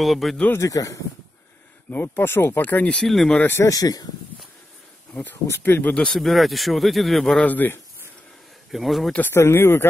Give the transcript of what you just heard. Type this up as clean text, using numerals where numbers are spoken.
Было быть дождика, но вот пошел, пока не сильный, моросящий. Вот успеть бы дособирать еще вот эти две борозды. И, может быть, остальные.